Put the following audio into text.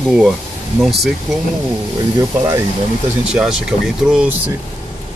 Lagoa. Não sei como ele veio para aí, né? Muita gente acha que alguém trouxe.